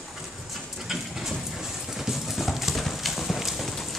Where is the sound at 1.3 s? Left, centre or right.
Centre.